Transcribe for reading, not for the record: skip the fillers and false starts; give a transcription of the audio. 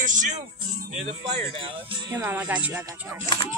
Your shoe near the fire, Dallas. Here, Mom, I got you. I got you. I got you.